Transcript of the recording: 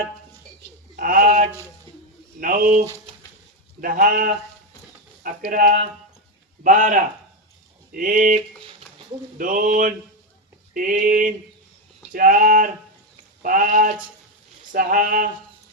8, 9, 10, 11, 12. 1, 2, 3, 4, 5, 6.